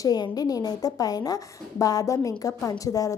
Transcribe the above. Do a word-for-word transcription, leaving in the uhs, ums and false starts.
చేయండి. నేనైతే పైన బాదం ఇంకా పంచదార.